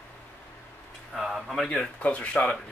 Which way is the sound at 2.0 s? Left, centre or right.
Left.